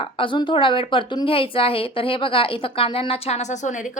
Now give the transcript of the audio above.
अजून थोडा वेळ परतून घ्यायचा आहे. तर हे बघा, इथं कांद्यांना छान असा सोनेरी.